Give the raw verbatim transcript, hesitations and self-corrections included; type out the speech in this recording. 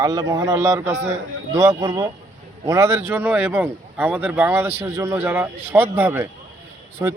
আল্লাহ মহান আল্লাহর কাছে দোয়া করব ওনাদের জন্য এবং আমাদের বাংলাদেশের জন্য, যারা সৎভাবে।